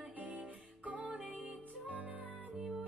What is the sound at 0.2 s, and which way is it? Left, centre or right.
Music, right.